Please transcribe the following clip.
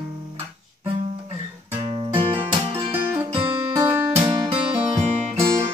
(no speech)